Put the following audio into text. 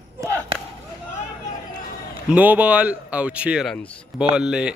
نو بال او 6 رنز. بال.